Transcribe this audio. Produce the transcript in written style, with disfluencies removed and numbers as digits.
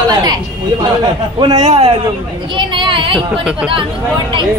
पता है। वो नया आया जो। ये नया आया, इनको नहीं पता। अनुज बहुत टाइम।